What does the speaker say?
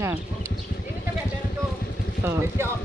Oh.